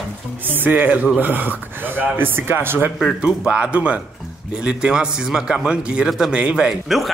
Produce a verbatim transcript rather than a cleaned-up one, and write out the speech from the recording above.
Cê é louco. Esse cachorro é perturbado, mano. Ele tem uma cisma com a mangueira também, velho. Meu